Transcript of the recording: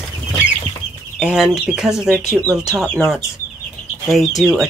And because of their cute little top knots, they do